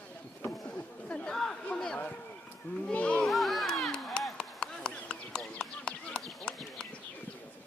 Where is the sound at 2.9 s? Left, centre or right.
Centre.